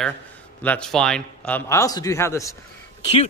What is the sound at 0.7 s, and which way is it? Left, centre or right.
Speech, centre.